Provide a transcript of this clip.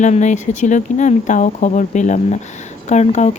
না এসেছিলো কি না, আমি তাও খবর পেলাম না, কারণ কাউকে।